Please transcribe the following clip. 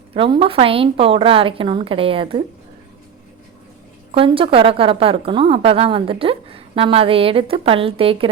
ரொம்ப ஃபைன் பவுடராக அரைக்கணும்னு கிடையாது, கொஞ்சம் கொர கொரப்பாக இருக்கணும். அப்போ தான் வந்துட்டு நம்ம அதை எடுத்து பல் தேய்க்கிற.